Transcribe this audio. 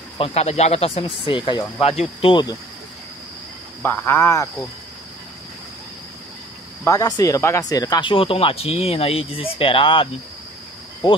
Pancada de água tá sendo seca aí, ó. Invadiu tudo. Barraco. Bagaceira, bagaceira. Cachorro tão latindo aí, desesperado.